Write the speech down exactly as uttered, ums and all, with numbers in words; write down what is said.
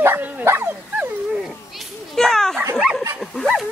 Ja.